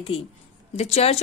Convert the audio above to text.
थी। The church.